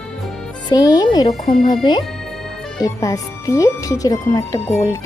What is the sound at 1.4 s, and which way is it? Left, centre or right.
Speech, left.